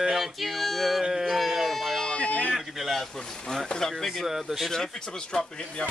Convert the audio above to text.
Thank you. Yay. My arms, and you're gonna give me a last one. Because I'm thinking, if she the chef. picks up a strap to hit me, I'm